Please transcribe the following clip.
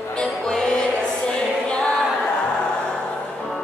Me pueda señalar.